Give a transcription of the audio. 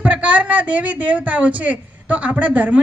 પ્રકારના દેવી દેવતાઓ છે. તો આપણા ધર્મ.